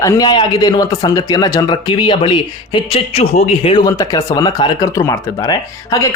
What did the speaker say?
ಅನ್ಯಾಯ ಆಗಿದೆ ಎನ್ನುವಂಥ ಸಂಗತಿಯನ್ನ ಜನರ ಕಿವಿಯ ಬಳಿ ಹೆಚ್ಚೆಚ್ಚು ಹೋಗಿ ಹೇಳುವಂತ ಕೆಲಸವನ್ನ ಕಾರ್ಯಕರ್ತರು ಮಾಡ್ತಿದ್ದಾರೆ. ಹಾಗೆ.